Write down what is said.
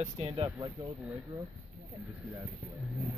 Stand up, let go of the leg rope, and just get out of his way.